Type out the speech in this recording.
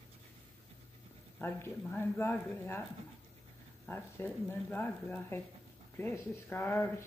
I'd get my embroidery out. I'd sit and embroidery. I had dresses, scarves.